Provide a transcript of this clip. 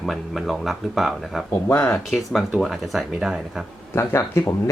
มันรองรับหรือเปล่านะครับ ผมว่าเคสบางตัวอาจจะใส่ไม่ได้นะครับ หลังจากที่ผม